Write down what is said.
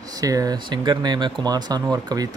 Singer name है कुमार सानू और कविता।